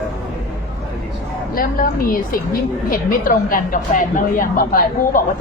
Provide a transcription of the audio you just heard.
เริ่มมีสิ่งที่เห็นไม่ตรงกันกับแฟนบ้างหรือยังบอกหลายคู่บอกว่า